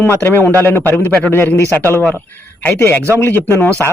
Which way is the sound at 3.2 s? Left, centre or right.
Left.